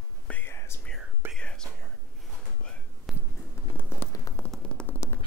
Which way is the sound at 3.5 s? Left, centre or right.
Left.